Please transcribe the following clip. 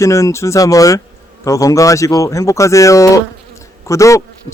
피는 춘삼월 더 건강하시고 행복하세요. 구독,